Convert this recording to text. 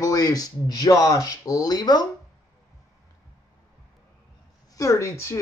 Leafs, Josh Leivo. 32.